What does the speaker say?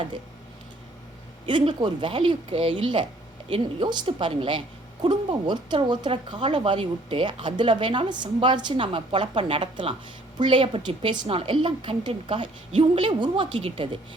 இதுங்களுக்கு ஒரு வேல்யூ இல்லை. யோசித்து பாருங்களேன். குடும்பம் ஒருத்தரை ஒருத்தரை காலை வாரி விட்டு அதில் வேணாலும் சம்பாரித்து நம்ம பொழப்ப நடத்தலாம். பிள்ளைய பற்றி பேசினாலும் எல்லாம் கண்டென்ட்காக இவங்களே உருவாக்கிக்கிட்டது.